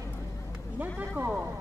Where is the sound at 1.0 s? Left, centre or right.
Right.